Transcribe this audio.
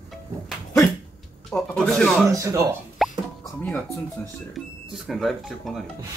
はい。あ、出てない。新種だわ。髪がツンツンしてる。確かにライブ中こうなるよ。